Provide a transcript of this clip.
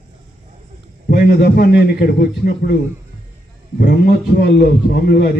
పోయిన దఫా నేను ఇక్కడికి వచ్చినప్పుడు బ్రహ్మోత్సవాల్లో స్వామివారి.